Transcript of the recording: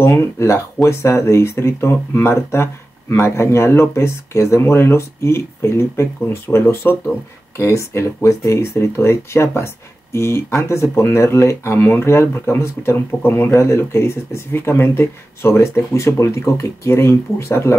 Con la jueza de distrito Marta Magaña López, que es de Morelos, y Felipe Consuelo Soto, que es el juez de distrito de Chiapas. Y antes de ponerle a Monreal, porque vamos a escuchar un poco a Monreal de lo que dice específicamente sobre este juicio político que quiere impulsar la